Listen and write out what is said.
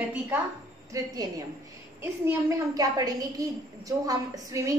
गति का तृतीय नियम। इस नियम में हम क्या पढ़ेंगे कि जो हम स्विमिंग